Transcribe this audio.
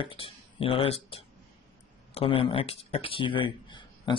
Il reste quand même activé un.